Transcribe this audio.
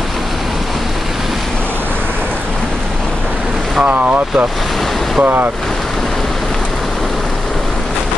Ah, what the fuck.